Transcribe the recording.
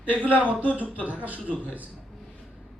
এগুলোর মধ্যেও যুক্ত থাকার সুযোগ হয়েছে।